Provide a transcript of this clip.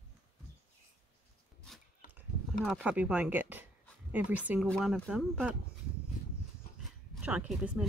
I know I probably won't get every single one of them, but try and keep as many.